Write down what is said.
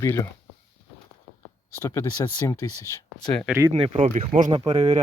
157 тисяч. Це рідний пробіг, можна перевіряти.